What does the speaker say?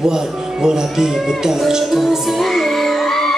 What would I be without you, girl?